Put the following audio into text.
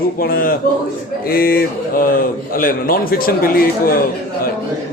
પણ એ એટલે non fiction પેલી એક.